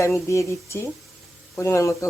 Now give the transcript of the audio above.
আমি দিয়ে দিচ্ছি পরিমাণ মতো।